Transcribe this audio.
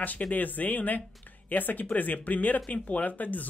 Acha que é desenho, né? Essa aqui, por exemplo, primeira temporada tá